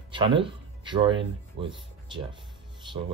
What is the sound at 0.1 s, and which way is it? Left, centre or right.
Speech, centre.